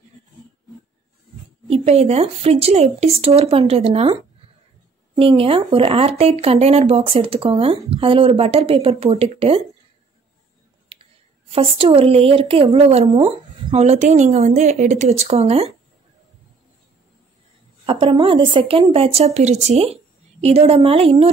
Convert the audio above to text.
இப்போ இதை ஃப்ரிட்ஜில் எப்படி ஸ்டோர் பண்ணுறதுனா, நீங்கள் ஒரு airtight container box எடுத்துக்கோங்க. அதில் ஒரு பட்டர் பேப்பர் போட்டுக்கிட்டு ஃபஸ்ட்டு ஒரு லேயருக்கு எவ்வளோ வருமோ அவ்வளோத்தையும் நீங்கள் வந்து எடுத்து வச்சுக்கோங்க. அப்புறமா அதை செகண்ட் பேட்சாக பிரித்து இதோட மேலே இன்னொரு